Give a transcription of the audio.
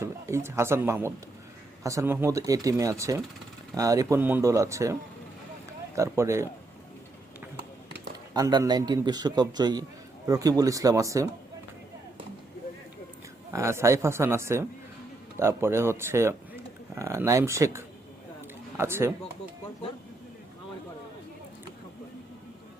এই যে হাসান মাহমুদ, হাসান মাহমুদ এ টিমে আছে, রিপন মণ্ডল আছে, তারপরে আন্ডার-19 বিশ্বকাপ জয়ী রকিবুল ইসলাম আছে, সাইফ হাসান আছে, তারপরে হচ্ছে নাইম শেখ আছে।